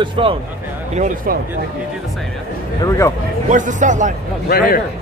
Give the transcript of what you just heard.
His phone. Can you hold his phone? You do the same, yeah? Here we go. Where's the start line? Right here.